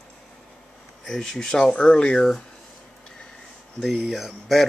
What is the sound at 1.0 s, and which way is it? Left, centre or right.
Speech, centre.